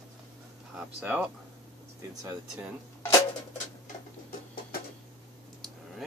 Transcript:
Pops out. It's the inside of the tin.